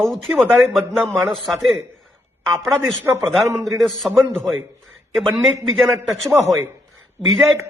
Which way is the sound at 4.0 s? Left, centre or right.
Centre.